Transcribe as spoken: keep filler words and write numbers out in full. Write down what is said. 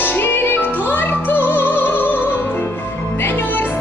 Sírig tartó. Mennyország.